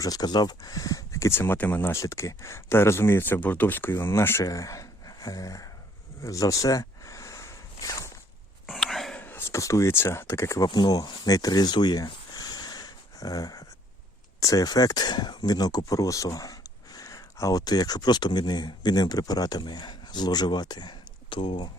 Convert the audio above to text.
Вже сказав, які це матиме наслідки. Та, розуміється, бордовською менше за все стосується, так як вапно нейтралізує цей ефект мідного купоросу. А от якщо просто мідними препаратами зловживати, то